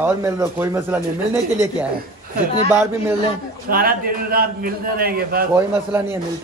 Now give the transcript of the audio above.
और मिल लो, कोई मसला नहीं। मिलने के लिए क्या है, जितनी बार भी मिल लें, सारा दिन रात मिलते रहेंगे बस, कोई मसला नहीं है, मिलते।